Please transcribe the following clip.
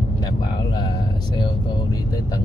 Đảm bảo là xe ô tô đi tới tận.